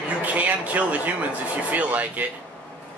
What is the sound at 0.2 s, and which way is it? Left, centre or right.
A man's voice, centre.